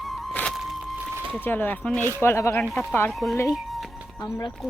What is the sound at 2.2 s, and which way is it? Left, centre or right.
Speech, left.